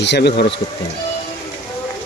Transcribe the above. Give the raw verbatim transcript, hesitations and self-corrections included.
হিসাবে খরচ করতে হবে।